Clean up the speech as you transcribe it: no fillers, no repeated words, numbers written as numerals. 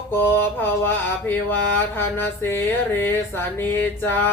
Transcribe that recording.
โก ภะวะ อะภิวาทะนะสีลิสสะ นิจจั